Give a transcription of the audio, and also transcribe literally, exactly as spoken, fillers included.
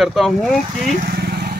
करता हूं कि।